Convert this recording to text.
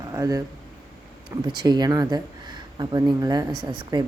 അത് അപ്പോൾ ചെയ്യണം അത്. അപ്പോൾ നിങ്ങൾ സബ്സ്ക്രൈബ്.